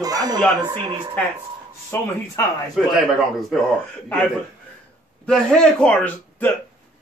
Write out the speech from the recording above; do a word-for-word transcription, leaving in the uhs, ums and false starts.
I know y'all done seen these tats so many times. Put the jacket back on because it's still hard. You can't I, the headquarters, the.